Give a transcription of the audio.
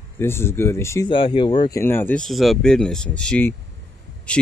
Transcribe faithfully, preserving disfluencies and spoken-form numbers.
This is good. And she's out here working now. This is her business, and she, she.